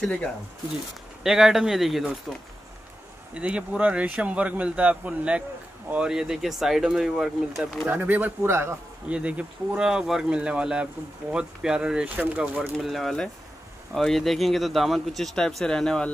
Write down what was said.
लेके आया हूँ। जी। एक आइटम ये देखिए दोस्तों, ये देखिए पूरा रेशम वर्क मिलता है आपको नेक, और ये देखिए साइडों में भी वर्क मिलता है पूरा। सामने भी वर्क पूरा आएगा। ये देखिए पूरा वर्क मिलने वाला है आपको, बहुत प्यारा रेशम का वर्क मिलने वाला है। और ये देखेंगे तो दामन कुछ इस टाइप से रहने वाला।